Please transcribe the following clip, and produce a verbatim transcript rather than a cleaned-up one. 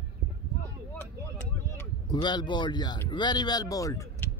Well bowled यार, very well bowled.